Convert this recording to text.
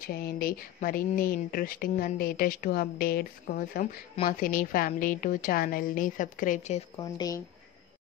చేయండి. మరిన్ని interesting and latest updates కోసం మా సినీ ఫ్యామిలీ 2 ఛానల్ని సబ్స్క్రైబ్ చేసుకోండి.